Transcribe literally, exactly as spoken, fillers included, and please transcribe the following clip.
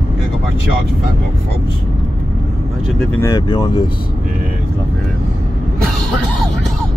Yeah, got my charge of Fat Rock Falls. Imagine living there behind this. Yeah, it's lovely, isn't it?